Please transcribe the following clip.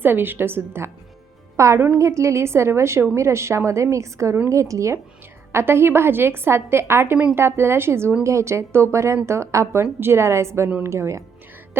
चविष्टसुद्धा. पाडून घेतलेली सर्व शेव मी रश्श्यामध्ये मिक्स करून घेतली आहे. आता ही भाजी एक 7 ते 8 मिनटं आपल्याला शिजवून घ्यायची आहे, तोपर्यंत आपण जिरा राईस बनवून घेऊया. तर